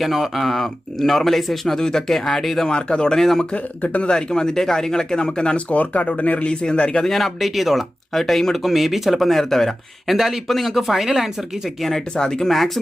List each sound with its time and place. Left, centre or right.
0.0 s speech: centre
2.6 s speech: left
3.2 s speech: centre
3.5 s speech: left
6.5 s speech: left
7.0 s speech: centre
8.2 s speech: centre
9.3 s speech: centre
10.2 s speech: centre
11.8 s speech: centre
12.5 s speech: centre